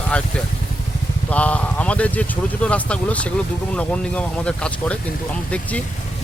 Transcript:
আয়ত্তে আর কি। তো আমাদের যে ছোটো ছোটো রাস্তাগুলো সেগুলো দুর্গাপুর নগর নিগম আমাদের কাজ করে, কিন্তু আমরা দেখছি।